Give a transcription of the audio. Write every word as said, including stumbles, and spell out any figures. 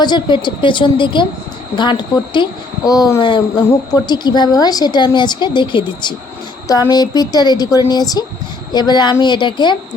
ব্লাউজের পেছন দিকে ঘাট পট্টি ও হুক পট্টি কীভাবে হয় সেটা আমি আজকে দেখিয়ে দিচ্ছি। তো আমি এই পিঠটা রেডি করে নিয়েছি। এবারে আমি এটাকে।